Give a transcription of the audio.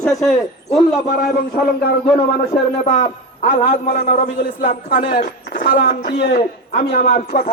শেষে উল্লাপাড়া এবং সলঙ্গার গণমানুষের নেতা আলহাজ মাওলানা রফিকুল ইসলাম খানের সালাম দিয়ে আমি আমার কথা।